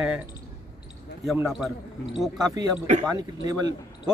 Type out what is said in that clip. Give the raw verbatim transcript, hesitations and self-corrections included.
है यमुना पर, वो काफ़ी अब पानी की लेवल।